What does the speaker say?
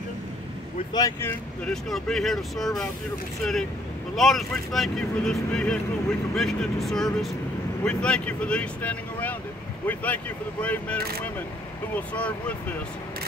We thank you that it's going to be here to serve our beautiful city. But Lord, as we thank you for this vehicle, we commission it to service. We thank you for these standing around it. We thank you for the brave men and women who will serve with this.